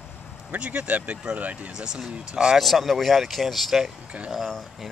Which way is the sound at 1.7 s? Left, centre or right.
Centre.